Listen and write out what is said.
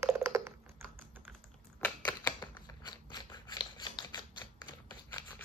(no speech)